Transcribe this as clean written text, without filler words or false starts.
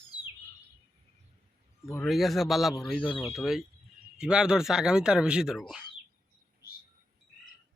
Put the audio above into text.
বড়ই গাছে বালা বড়ই ধরবো, তবে এবার ধরছে, আগামীতে আরো বেশি ধরবো।